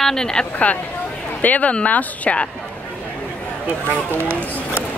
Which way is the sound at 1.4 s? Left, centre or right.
Left.